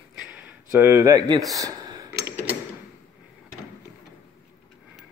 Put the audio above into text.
So that gets